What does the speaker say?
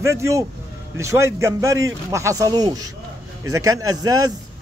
فيديو لشويه جمبري ما حصلوش، إذا كان ازاز.